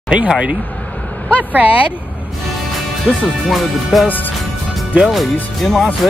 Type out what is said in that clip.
Hey, Heidi. What, Fred? This is one of the best delis in Las